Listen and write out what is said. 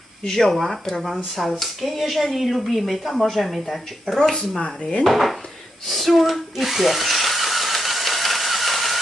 Zioła prowansalskie. Jeżeli lubimy, to możemy dać rozmaryn, sól i pieprz.